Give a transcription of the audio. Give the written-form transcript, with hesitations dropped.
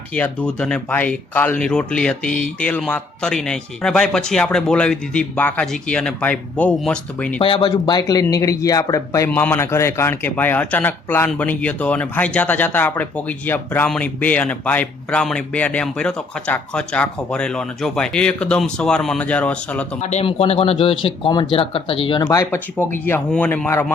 ગાંઠિયા, દૂધ અને ભાઈ કાલની રોટલી હતી, તેલમાં તરી નાખી. અને ભાઈ પછી આપણે બોલાવી દીધી બાકાજીકી અને ભાઈ બહુ મસ્ત બની. ભાઈ આ બાજુ બાઇક લઈને નીકળી ગયા આપણે ભાઈ મામાના ઘરે, કારણ કે ભાઈ અચાનક પ્લાન બની ગયો હતો. અને ભાઈ જાતા જાતા આપણે પોગી ગયા બ્રાહ્મણી 2 અને ભાઈ બ્રાહ્મણી 2 ડેમ ભર્યો તો ખચા ખચ આખો ભરેલો. અને જો ભાઈ એકદમ સવારમાં નજારો અસલ હતો. આ ડેમ કોને કોને જોયો છે કોમેન્ટ જરાક કરતા જજો. અને ભાઈ પછી પોગી ગયા હું અને મારા.